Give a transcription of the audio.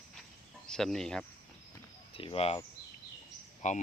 ส่ำนี้ครับ ที่ว่า